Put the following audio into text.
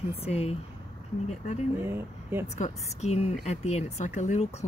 You can see, can you get that in there? Yeah, yep. It's got skin at the end. It's like a little